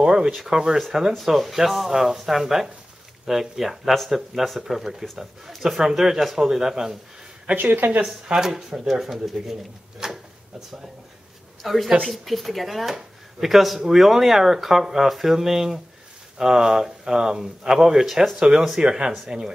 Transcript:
Which covers Helen. So just stand back. Like, yeah, that's the perfect distance. So from there, just hold it up, and actually you can just have it from there from the beginning. That's fine. Oh, we're just gonna piece together now? Because we only are filming above your chest, so we don't see your hands anyway.